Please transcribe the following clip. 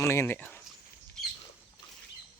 మునిగింది.